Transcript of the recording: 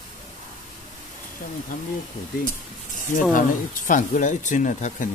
下面它没有固定，因为它那一翻过来一蒸呢，它肯定。